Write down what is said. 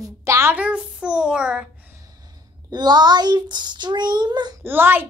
Batter for live stream. Live.